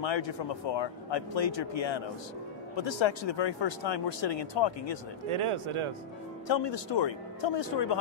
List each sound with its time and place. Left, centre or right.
0.0 s speech: left
2.7 s speech: left
5.3 s speech: right
6.4 s speech: left